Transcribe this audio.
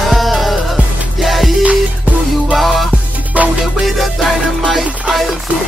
Yeah, who you are. You rollin' with a dynamite, I am super.